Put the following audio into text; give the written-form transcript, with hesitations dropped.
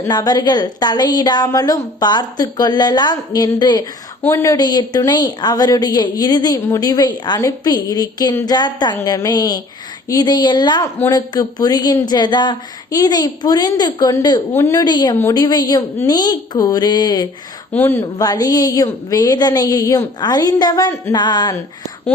நபர்கள் தலையிடாமலும் பார்த்து கொள்ளலாம் என்று உன்னுடைய துணை அவருடைய இறுதி முடிவை அனுப்பி இருக்கின்றார் தங்கமே. இதையெல்லாம் உனக்கு புரிகின்றதா? இதை புரிந்து கொண்டு உன்னுடைய முடிவையும் நீ கூறு. உன் வலியையும் வேதனையையும் அறிந்தவன் நான்.